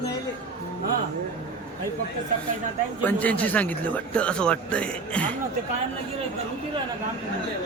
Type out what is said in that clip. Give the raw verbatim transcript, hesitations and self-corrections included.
हा, काही फक्त सकाळी ना. पंच्याऐंशी सांगितलं वाटतं, असं वाटतंय. ते कायम नाही गिराईक उभी राहा ना काम.